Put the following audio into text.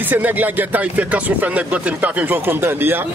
Se nèg lagè tay fè kanson fè nèg gòte m pa fè jan w konn tande a.